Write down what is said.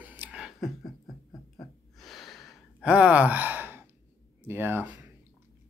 Ah, yeah.